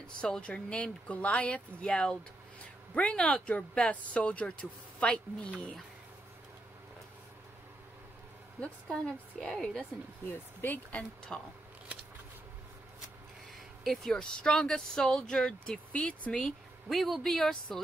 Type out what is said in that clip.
Soldier named Goliath yelled, "Bring out your best soldier to fight me." Looks kind of scary, doesn't he? He is big and tall. "If your strongest soldier defeats me, we will be your slaves.